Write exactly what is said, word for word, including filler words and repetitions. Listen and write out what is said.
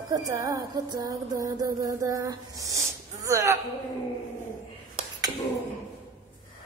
Вот так, вот так, да, да, да, да.